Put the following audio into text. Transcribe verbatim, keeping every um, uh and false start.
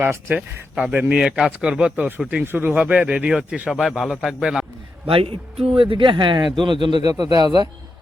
আসছে, তাদের নিয়ে কাজ করব। তো শুটিং শুরু হবে, রেডি হচ্ছি সবাই, ভালো থাকবেন। ভাই একটু এদিকে, হ্যাঁ হ্যাঁ, দুজনের যত দেওয়া যায়।